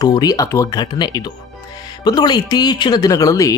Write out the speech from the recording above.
Story ಅಥವಾ ಘಟನೆ ಇದು. ಬಂಧುಗಳೇ, ಇತ್ತೀಚಿನ ದಿನಗಳಲ್ಲಿ.